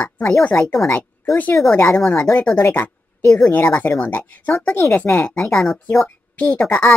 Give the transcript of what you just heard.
つまり要素は一個もない。空集合であるものはどれとどれかっていう風に選ばせる問題。その時にですね、何か記号、P とか R